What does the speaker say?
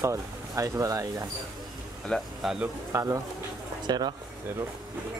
Tol, ayos ba tayo dyan? Wala, talo. Talo? Zero? Zero.